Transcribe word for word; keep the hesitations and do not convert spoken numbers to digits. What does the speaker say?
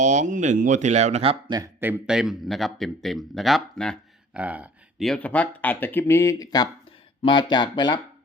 องหนึ่งงวดที่แล้วนะครับเนี่ยเต็มเต็มๆนะครับเต็มเต็มๆนะครับนะอ่าเดี๋ยวสักพักอาจจะคลิปนี้กลับมาจากไปรับ